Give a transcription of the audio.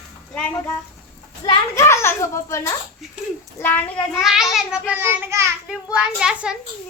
लांडगा. लांडगा आला का पप्पा ना? लांडगा नाही. बाबा, लांडगा. लिंबू आणले असन.